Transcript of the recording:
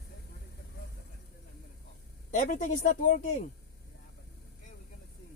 Everything is not working. Yeah, but okay, we're gonna see.